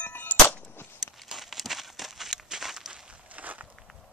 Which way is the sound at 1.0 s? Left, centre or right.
Centre.